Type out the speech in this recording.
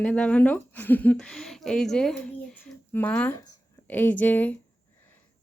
দাঁড়ানো, এই যে মা, এই যে।